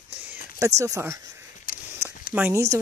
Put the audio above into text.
But so far, my knees don't.